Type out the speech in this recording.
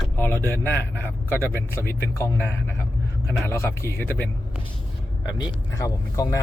พอเราเดินหน้านะครับ ก็จะเป็นสวิตช์เป็นกล้องหน้านะครับ ขณะเราขับขี่ก็จะเป็น แบบนี้นะครับผมเป็นกล้องหน้า